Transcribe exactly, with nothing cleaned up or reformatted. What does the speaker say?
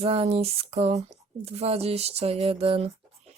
Za nisko, dwadzieścia jeden.